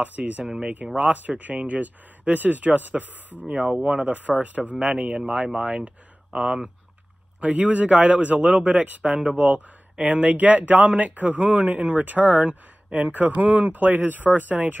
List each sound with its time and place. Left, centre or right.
0.0 s speech: right
3.8 s speech: right
9.0 s speech: right